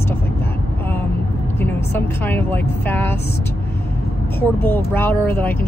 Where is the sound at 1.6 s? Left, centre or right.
Centre.